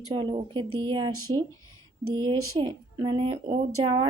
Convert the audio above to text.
চলো ওকে দিয়ে আসি। দিয়ে এসে মানে ও যাওয়ার।